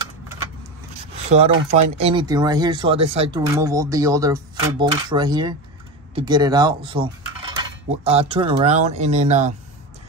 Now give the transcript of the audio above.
So I don't find anything right here, so I decide to remove all the other full bolts right here to get it out. So I turn around and then